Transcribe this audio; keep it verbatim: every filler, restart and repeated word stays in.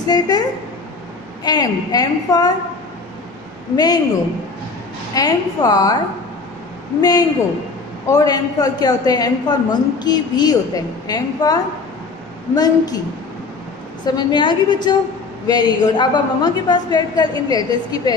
Letter M. M for mango. M for mango. और M for क्या होता है? M for monkey भी होता है। M for monkey. समझ में आ गई बच्चों? Very good. अब आप मम्मा के पास बैठकर इन लेटर्स की।